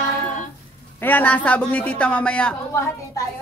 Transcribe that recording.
Ayan, nasabog ni Tita mamaya. Umahati tayo.